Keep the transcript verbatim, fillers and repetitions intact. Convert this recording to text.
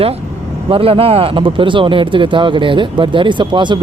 வரலன்னா நம்ம பெருசாக ஒன்றும் எடுத்துக்க தேவை கிடையாது. But there is a possibility.